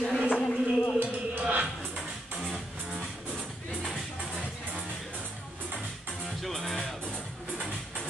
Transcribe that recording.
Chilling out.